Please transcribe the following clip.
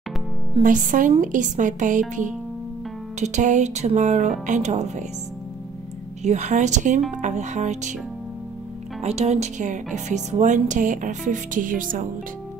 My son is my baby, today, tomorrow, and always. You hurt him, I will hurt you. I don't care if he's 1 day or 50 years old.